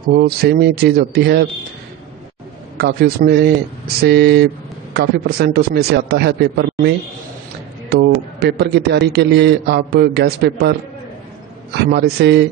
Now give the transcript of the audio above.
वो सेम ही चीज़ होती है। काफ़ी उसमें से काफ़ी परसेंट उसमें से आता है पेपर में। तो पेपर की तैयारी के लिए आप गैस पेपर हमारे से।